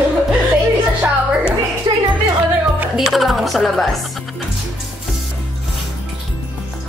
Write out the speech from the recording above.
Thank you sa shower. Try natin yung other option. Dito lang ako sa labas.